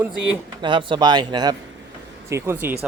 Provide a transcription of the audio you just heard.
คูณ4นะครับสบายนะครับ4คูณ4ส